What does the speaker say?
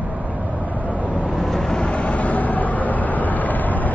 (no speech)